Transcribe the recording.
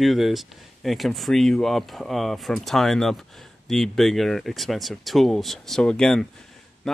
Do this and can free you up from tying up the bigger expensive tools. So again, not